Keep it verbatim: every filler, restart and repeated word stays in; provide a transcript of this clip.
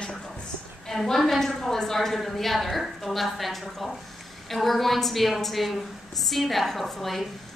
Ventricles. And one ventricle is larger than the other, the left ventricle, and we're going to be able to see that hopefully.